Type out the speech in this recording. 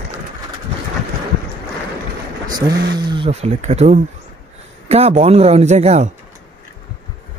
Sir फलेका कहाँ भवन गराउने चाहिँ कहाँ हो?